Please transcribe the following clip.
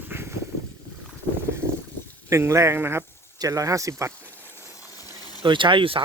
1แรงนะครับ 750 วัตต์ โดยใช้อยู่